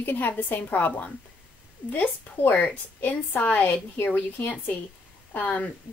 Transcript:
You can have the same problem. This port inside here where you can't see,